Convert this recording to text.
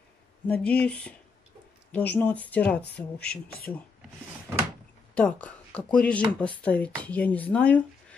Надеюсь, должно отстираться, в общем, все. Так, какой режим поставить, я не знаю.